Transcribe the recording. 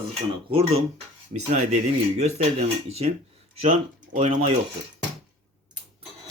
Zıkkını kurdum. Misinayı dediğim gibi gösterdiğim için şu an oynama yoktur.